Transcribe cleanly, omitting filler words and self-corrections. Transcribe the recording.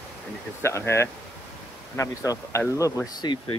And you can sit on here and have yourself a lovely seafood.